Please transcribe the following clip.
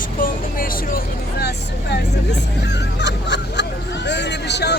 Kondu meşhur oldunuz ha, süpersiniz. Böyle bir şans.